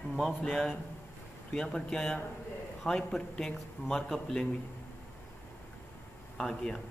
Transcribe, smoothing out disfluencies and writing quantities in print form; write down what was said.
Mouse ले आया तो यहाँ पर क्या आया, hyper text markup language आ गया।